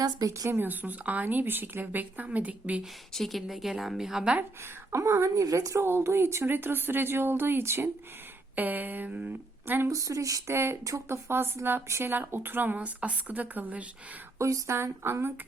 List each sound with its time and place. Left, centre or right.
0.0 s speech: right
0.5 s speech: right
3.1 s a woman's voice: centre
4.9 s a woman's voice: right
9.9 s a woman's voice: right
11.3 s speech: right
14.3 s a woman's voice: right